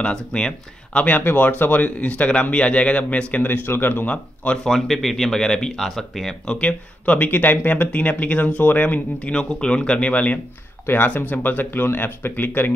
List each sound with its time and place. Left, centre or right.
0.0 s speech: centre
1.0 s speech: left
3.4 s speech: left
4.6 s speech: centre
6.6 s speech: left
9.3 s speech: centre; by 12.7 s left